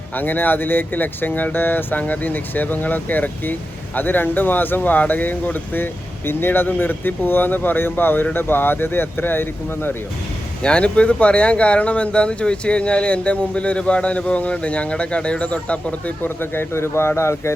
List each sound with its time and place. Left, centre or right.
0.1 s speech: left
10.6 s speech: centre
16.2 s speech: left